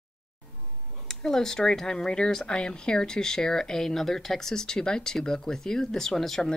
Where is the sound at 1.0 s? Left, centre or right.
Centre.